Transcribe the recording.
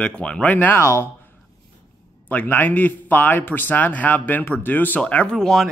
Bitcoin. Right now, like 95% have been produced. So everyone